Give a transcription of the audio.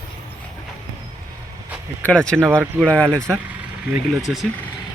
ఎక్కడ చిన్న వర్క్ కూడా కాలేదు సార్ వెహికల్ వచ్చేసి.